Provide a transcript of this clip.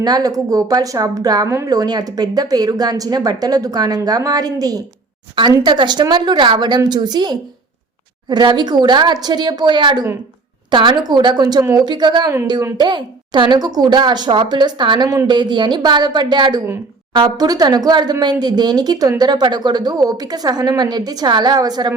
కొన్నాళ్లకు గోపాల్ షాప్ గ్రామంలోని అతిపెద్ద పేరుగాంచిన బట్టల దుకాణంగా మారింది. అంత కస్టమర్లు రావడం చూసి రవి కూడా ఆశ్చర్యపోయాడు. తాను కూడా కొంచెం ఓపికగా ఉండి ఉంటే తనకు కూడా ఆ షాపులో స్థానం ఉండేది అని బాధపడ్డాడు. అప్పుడు తనకు అర్థమైంది, దేనికి తొందర పడకూడదు, ఓపిక సహనం అనేది చాలా అవసరం.